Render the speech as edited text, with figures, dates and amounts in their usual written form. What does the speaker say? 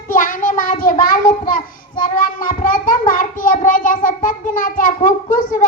आणि माझे बालमित्र, सर्वांना प्रथम भारतीय प्रजासत्ताक दिनाच्या खूप खूप शुभेच्छा.